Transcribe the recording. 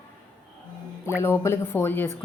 ఇలా లోపలికి ఫోల్డ్ చేసుకుని.